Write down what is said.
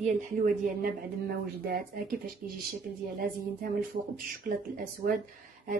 ديال الحلوة ديالنا بعد ما وجدات، ها كيفاش كيجي الشكل ديالها. زينتها من الفوق بالشوكولاته الأسود.